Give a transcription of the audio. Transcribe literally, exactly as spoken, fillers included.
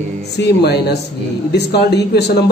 C minus E. It is called equation number.